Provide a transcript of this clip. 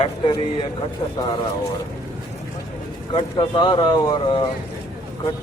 ಫ್ಯಾಕ್ಟರಿಯ ಕಟ್ಟತಾರ ಅವರ, ಕಟ್ಟತಾರ ಅವರ.